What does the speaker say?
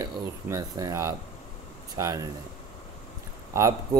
उसमें से आप छान लें। आपको।